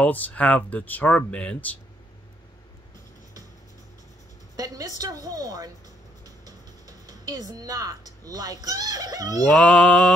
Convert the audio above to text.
Have determined that Mr. Horn is not likely. What?